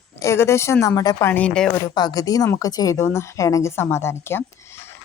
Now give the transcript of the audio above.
ഏകദേശം നമ്മുടെ പണീന്റെ ഒരു പകുതി നമുക്ക് ചെയ്തു എന്ന് വേണമെങ്കിൽ സമാധാനിക്കാം.